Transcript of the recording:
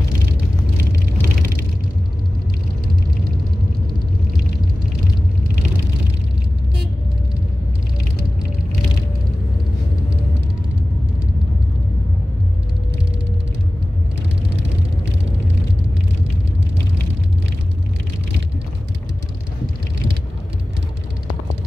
(no speech)